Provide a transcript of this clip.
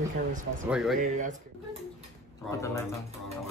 Wait, wait. Hey, that's good. Put the lights on.